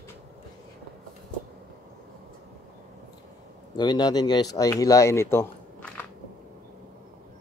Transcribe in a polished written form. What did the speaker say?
Gawin natin guys ay hilain ito.